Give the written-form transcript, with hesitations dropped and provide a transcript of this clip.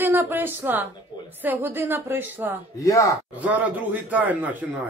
Година пройшла. Все, година пройшла. Я зараз другий тайм починаю.